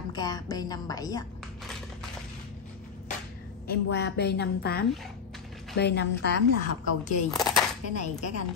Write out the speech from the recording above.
K B57 á. Em qua B58. B58 là hộp cầu chì. Cái này các anh.